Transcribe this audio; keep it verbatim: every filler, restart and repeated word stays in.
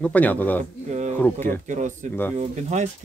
Ну, понятно, да. Е, Хрупкі. Коробки розсипью бенгальські.